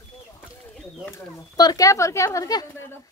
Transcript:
¿Por qué? ¿Por qué? ¿Por qué?